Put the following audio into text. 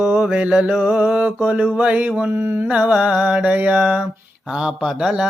కోవెలలో కొలువై ఉన్నవాడయా. ఆపదల.